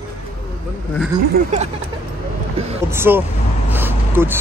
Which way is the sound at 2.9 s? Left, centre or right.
Centre.